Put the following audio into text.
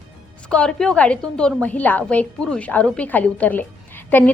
Scorpio गाडीतून दोन महिला व एक पुरुष आरोपी खाली उतरले. त्यांनी.